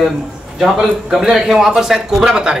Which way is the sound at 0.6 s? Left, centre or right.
Centre.